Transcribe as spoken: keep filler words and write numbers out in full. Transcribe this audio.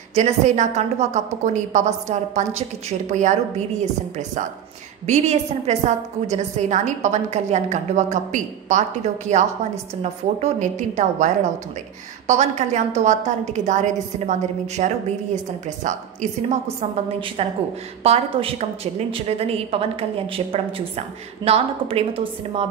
జనసేన కండువా కప్పుకొని power star పంచకి చేరిపోయారు BVSN Prasad. BVSN Prasad కు జనసేనాని పవన్ కళ్యాణ్ కండువా కప్పి పార్టీలోకి ఆహ్వానిస్తున్న ఫోటో నెట్టింటా వైరల్ అవుతుంది. పవన్ కళ్యాణ్తో అత్తారింటికి దారేది సినిమా నిర్మించారు బీవీఎస్ఎన్ ప్రసాద్. ఈ సినిమాకు సంబంధించి తనకు పారితోషికం చెల్లించలేదని పవన్ కళ్యాణ్ చెప్పడం చూశాం. నాన్నకు ప్రేమతో సినిమా.